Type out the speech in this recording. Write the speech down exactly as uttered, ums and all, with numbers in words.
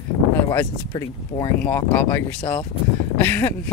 Otherwise, it's a pretty boring walk all by yourself.